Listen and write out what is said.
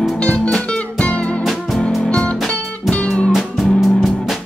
(no speech)